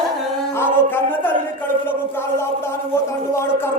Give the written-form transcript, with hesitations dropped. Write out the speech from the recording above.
ఆవో కన్న తల్లి కడుపులకు కాలు దాపుడాని పోతాడు వాడు.